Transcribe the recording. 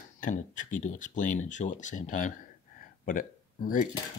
Kind of tricky to explain and show at the same time, but it right